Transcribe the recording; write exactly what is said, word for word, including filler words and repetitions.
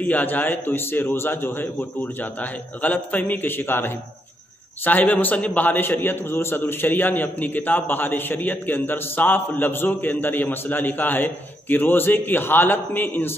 आ जाए तो इससे रोज़ा जो है वो टूट जाता है। गलतफहमी के शिकार हैं। साहिब मुसन्निफ़ बहार शरीयत हुज़ूर सदरुश्शरिया ने अपनी किताब बहार शरीयत के अंदर साफ लफ्ज़ों के अंदर ये मसला लिखा है कि रोज़े की हालत में इंसान।